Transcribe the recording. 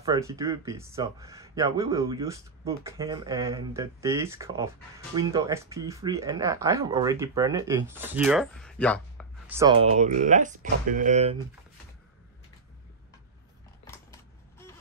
32 bits. So yeah, we will use Bootcamp and the disk of Windows XP3, and I have already burned it in here. Yeah, so let's pop it in.